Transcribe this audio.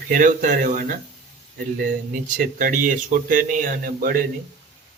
ફેરવતા રહેવાના, એટલે નીચે તળિયે છોટે નહીં અને બળે નહીં.